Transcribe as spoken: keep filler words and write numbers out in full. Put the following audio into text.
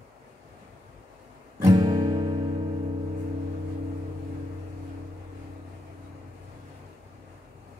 (no speech)